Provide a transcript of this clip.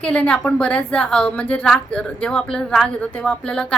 केल्याने आपण बऱ्याचदा म्हणजे राग, जेव्हा आपल्याला राग येतो तेव्हा आपल्याला काय